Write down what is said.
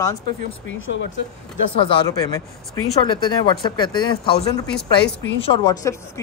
Perfume screenshot WhatsApp just 1000 रुपये में। Screenshot लेते जाएँ, व्हाट्सएप करते जाएँ। 1000 rupees price, screenshot WhatsApp.